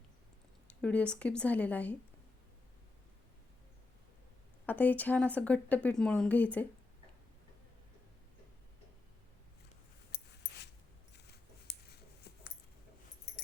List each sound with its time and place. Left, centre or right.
0.8 s speech: centre
4.6 s speech: centre
11.1 s a sound: left